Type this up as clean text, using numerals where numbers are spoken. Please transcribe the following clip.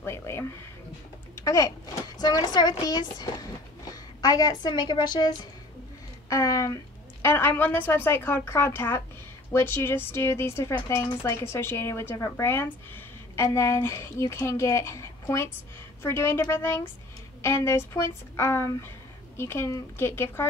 Lately. Okay, so I'm going to start with these. I got some makeup brushes, and I'm on this website called CrowdTap, which you just do these different things like associated with different brands, and then you can get points for doing different things, and those points, you can get gift cards.